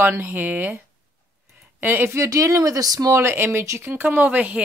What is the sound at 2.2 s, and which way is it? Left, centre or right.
Speech, right.